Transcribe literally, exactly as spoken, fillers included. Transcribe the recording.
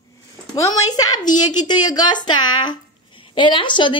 Mamãe sabia que tu ia gostar. Ele achou.